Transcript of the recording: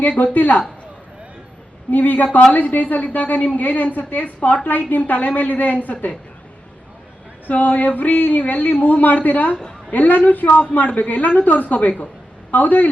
ಗೊತ್ತಿಲ್ಲ. ನೀವೀಗ ಕಾಲೇಜ್ ಡೇಸಲ್ಲಿ ಇದ್ದಾಗ ನಿಮ್ಗೆ ಏನು ಅನ್ಸುತ್ತೆ? ಸ್ಪಾಟ್ ಲೈಟ್ ನಿಮ್ಮ ತಲೆ ಮೇಲಿದೆ ಅನ್ಸುತ್ತೆ. ಸೊ ಎವ್ರಿ ನೀವು ಎಲ್ಲಿ ಮೂವ್ ಮಾಡ್ತೀರಾ, ಎಲ್ಲನೂ ಶೋ ಆಫ್ ಮಾಡಬೇಕು, ಎಲ್ಲನೂ ತೋರಿಸ್ಕೋಬೇಕು, ಹೌದೋ ಇಲ್ಲ?